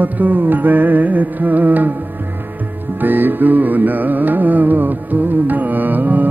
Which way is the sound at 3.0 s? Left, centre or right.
Right.